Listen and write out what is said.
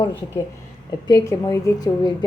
Коржики, пеки, мои дети uwielbiają.